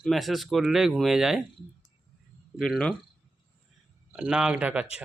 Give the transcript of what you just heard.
Message করলে ঘুমিয়ে যায় বিল্লু। নাক ডাকাচ্ছে।